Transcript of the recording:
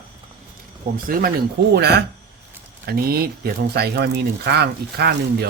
ผมซื้อมาหนึ่งคู่นะ อันนี้เดี๋ยวสงสัยเขามันมีหนึ่งข้างอีกข้างหนึ่งเดี๋ยว